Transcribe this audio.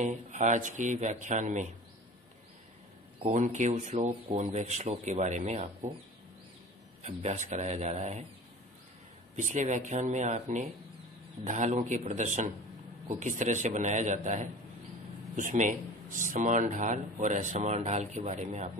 आज के व्याख्यान में concave slope, convex slope के बारे में आपको अभ्यास कराया जा रहा है। पिछले व्याख्यान में आपने ढालों के प्रदर्शन को किस तरह से बनाया जाता है, उसमें समान ढाल और असमान ढाल के बारे में आपने।